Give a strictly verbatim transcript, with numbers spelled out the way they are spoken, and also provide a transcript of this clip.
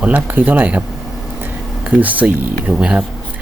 ผลลัพธ์คือเท่าไหร่ครับ คือ สี่ ถูกไหมครับ